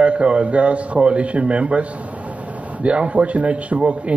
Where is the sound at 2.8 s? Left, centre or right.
Right.